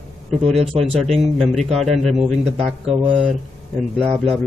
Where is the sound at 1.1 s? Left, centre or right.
Centre.